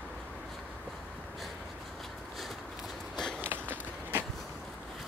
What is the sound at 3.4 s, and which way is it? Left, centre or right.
Skateboard, right.